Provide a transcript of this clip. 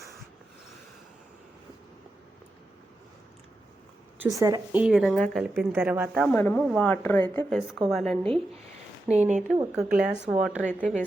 చూసారా, ఈ విధంగా కలిపిన తర్వాత మనము వాటర్ అయితే వేసుకోవాలండి. నేనైతే ఒక గ్లాస్ వాటర్ అయితే.